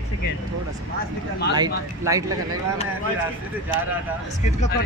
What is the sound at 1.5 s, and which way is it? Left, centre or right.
Speech, centre.